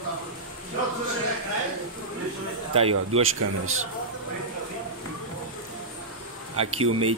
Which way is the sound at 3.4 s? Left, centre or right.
Right.